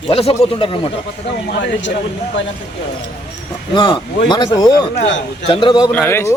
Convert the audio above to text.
వలసపోతుంటారు అనమాట. మనకు చంద్రబాబు నాయుడు.